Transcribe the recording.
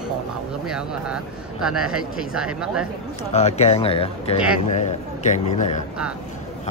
河流咁樣啊嚇，但係其實係乜咧？鏡嚟嘅，鏡面嚟嘅，鏡面嚟嘅。啊。